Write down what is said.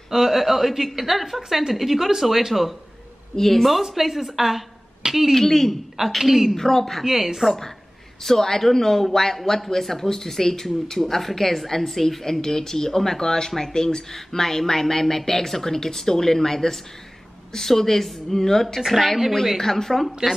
If you not fuck Sandton, if you go to Soweto, yes, most places are clean, proper, yes, proper. So I don't know why what we're supposed to say to Africa is unsafe and dirty. Oh my gosh, my things, my bags are gonna get stolen. My this. So there's not crime where you come from.